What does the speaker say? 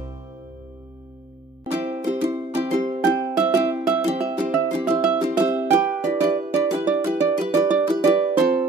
(no speech)